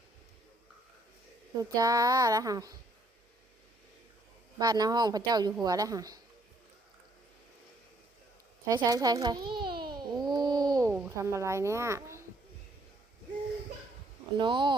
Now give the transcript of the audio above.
ลูกจ้าแล้วค่ะ บ้านหน้าห้องพระเจ้าอยู่หัวแล้วค่ะ ใช่ใช่ใช่ใช่ อู้ทำอะไรเนี่ย โน.